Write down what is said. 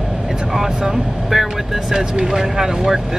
It's awesome. Bear with us as we learn how to work this.